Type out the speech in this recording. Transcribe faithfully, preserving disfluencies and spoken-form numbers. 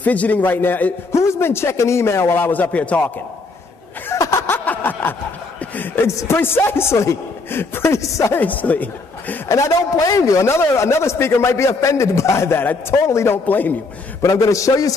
Fidgeting right now. Who's been checking email while I was up here talking? It's precisely, precisely. And I don't blame you. Another, another speaker might be offended by that. I totally don't blame you. But I'm gonna show you